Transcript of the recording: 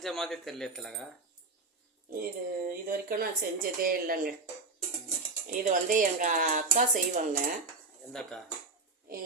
செஞ்ச மாதிரி தெரியல திலகா. இது இது வரைக்கும் நான் செஞ்சதே இல்லைங்க. இது வந்து எங்கள் அக்கா செய்வாங்க. எந்த அக்கா? எங்கள்.